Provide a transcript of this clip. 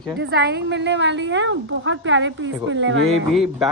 Designing मिलने वाली है, बहुत प्यारे पीस मिलने वाले हैं। ये भी।